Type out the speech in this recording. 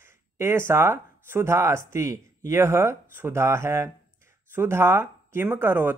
एषा सुधा अस्ति, यह सुधा है। सुधा किम करोति?